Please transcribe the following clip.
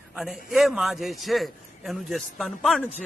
અને એ માં જે છે એનું જે સ્તનપાન છે.